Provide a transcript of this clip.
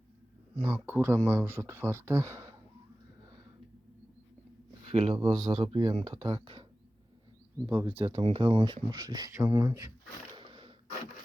No, kura ma już otwarte. Chwilowo zrobiłem to tak, bo widzę tą gałąź, muszę ściągnąć.